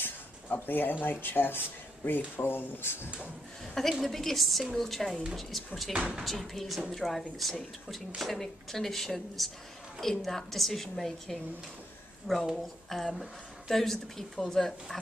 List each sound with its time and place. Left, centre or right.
0.0 s a sound: left
1.0 s speech: left
3.9 s a woman's voice: centre
5.9 s speech: centre
6.2 s a woman's voice: centre